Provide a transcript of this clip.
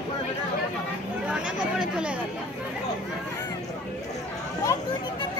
অনেক উপরে চলে গেল।